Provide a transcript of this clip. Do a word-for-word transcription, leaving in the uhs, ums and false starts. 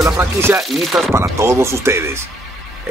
De la franquicia listas para todos ustedes.